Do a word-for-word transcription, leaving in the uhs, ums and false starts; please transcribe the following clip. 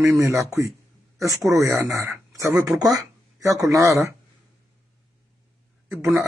Mi la kui escroc ya nara. Vous savez pourquoi? Ya ko nara. Ibn.